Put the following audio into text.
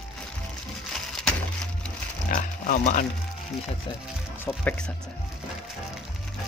Ah, amaan ini saja, sobek saja.